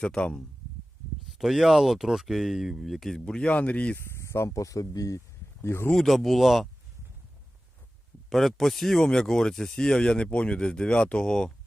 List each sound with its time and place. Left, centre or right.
0.0 s speech: centre
1.3 s speech: centre
3.2 s speech: centre
4.2 s speech: left
5.6 s speech: left
5.9 s speech: centre
8.3 s speech: centre